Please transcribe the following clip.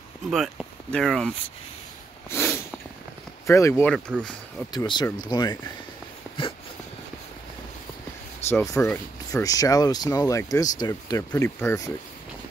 But they're fairly waterproof up to a certain point. So for shallow snow like this, they're pretty perfect.